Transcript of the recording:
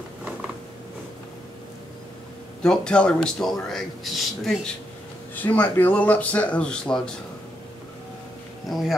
Don't tell her we stole her egg. She thinks she might be a little upset. Those are slugs. Then we have